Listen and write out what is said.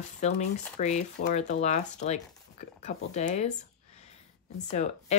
Filming spree for the last like couple days. And so